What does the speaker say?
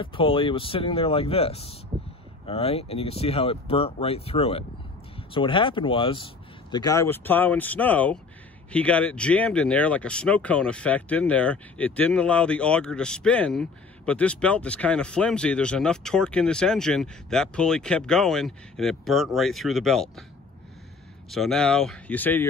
Pulley was sitting there like this, all right? And you can see how it burnt right through it. So what happened was the guy was plowing snow. He got it jammed in there like a snow cone effect in there. It didn't allow the auger to spin, but this belt is kind of flimsy. There's enough torque in this engine. That pulley kept going and it burnt right through the belt. So now you say to